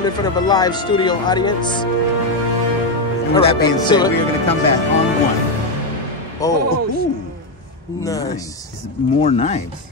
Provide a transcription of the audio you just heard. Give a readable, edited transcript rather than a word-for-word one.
In front of a live studio audience. And with that being said, we are going to come back on one. Oh, nice. Nice. More knives.